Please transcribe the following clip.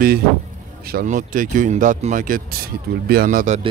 Shall not take you in that market. It will be another day.